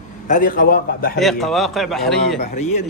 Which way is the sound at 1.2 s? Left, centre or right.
Centre.